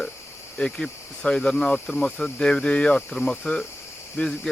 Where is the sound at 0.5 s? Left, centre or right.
Centre.